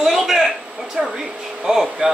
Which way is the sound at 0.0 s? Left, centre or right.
Centre.